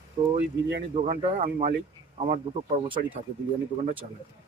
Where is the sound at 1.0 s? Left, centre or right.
Right.